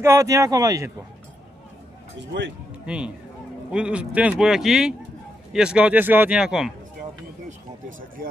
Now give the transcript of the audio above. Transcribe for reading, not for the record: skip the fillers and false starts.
Garrotinho é como aí, gente, pô? Os boi? Sim. Tem os boi aqui. E esse garrotinho é como? Esse garrotinho é 2 contos. Esse aqui é